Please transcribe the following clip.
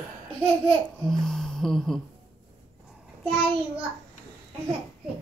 Daddy, what?